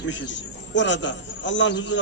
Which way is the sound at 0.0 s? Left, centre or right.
Left.